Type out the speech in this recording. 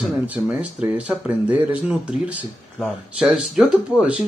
En el semestre, es aprender, es nutrirse. Claro. O sea, yo te puedo decir,